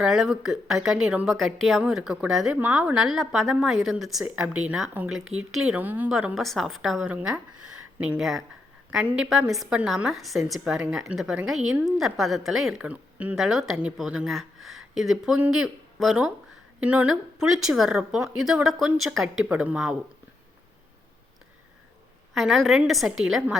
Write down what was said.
ஓரளவுக்கு, அதுக்காண்டி ரொம்ப கட்டியாகவும் இருக்கக்கூடாது. மாவு நல்லா பதமாக இருந்துச்சு அப்படின்னா உங்களுக்கு இட்லி ரொம்ப ரொம்ப சாஃப்டாக வருங்க. நீங்கள் கண்டிப்பாக மிஸ் பண்ணாமல் செஞ்சு பாருங்கள். இந்த பாருங்கள், இந்த பதத்தில் இருக்கணும். இந்த அளவு தண்ணி போதுங்க. இது பொங்கி வரும். இன்னொன்று புளிச்சு வர்றப்போ இதை விட கொஞ்சம் கட்டிப்படும் மாவு. அதனால் 2 சட்டியில்.